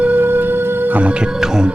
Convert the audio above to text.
আমাকে ঠোঁট।